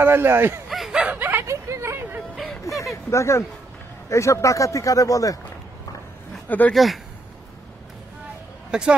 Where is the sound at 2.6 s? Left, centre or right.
Centre.